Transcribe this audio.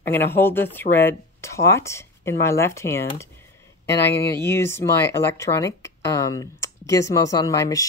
I'm going to hold the thread taut in my left hand, and I'm going to use my electronic gizmos on my